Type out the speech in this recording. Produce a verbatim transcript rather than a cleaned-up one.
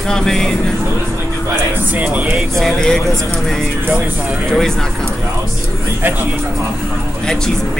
Coming. San Diego. San Diego's coming. Joey's not here. Joey's not coming. Etchy. Etchy's.